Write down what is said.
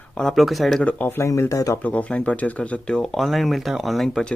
और आप लोग के साइड अगर ऑफलाइन मिलता है तो आप लोग ऑफलाइन परचेज कर सकते हो, ऑनलाइन मिलता है ऑनलाइन परचेज।